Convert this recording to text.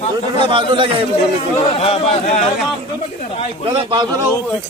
बाजूला घ्या. चला, बाजूला.